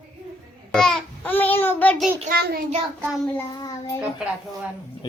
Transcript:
Mummy, એનું બધું કામ જો કામ આવે. કપડા ધોવાનું.